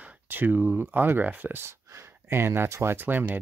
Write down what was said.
to autograph this, and that's why it's laminated.